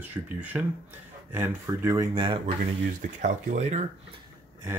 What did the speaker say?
Distribution. And for doing that, we're going to use the calculator.